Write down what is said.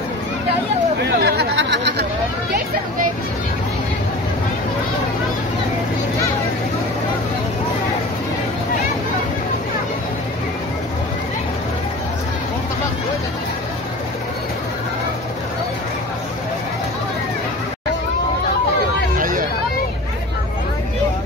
Aí, ó.